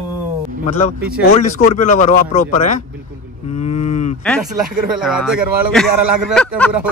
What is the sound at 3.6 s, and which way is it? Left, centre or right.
Cattle, centre.